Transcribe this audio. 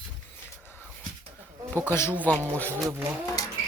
Покажу вам, можливо.